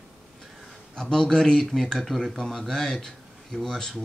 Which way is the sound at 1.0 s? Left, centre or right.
Centre.